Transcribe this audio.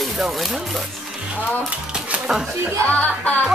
You don't remember. Oh, what did she get?